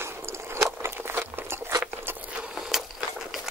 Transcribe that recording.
(no speech)